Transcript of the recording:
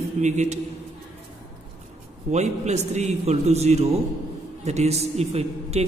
We get y plus 3 equal to 0. That is, if I take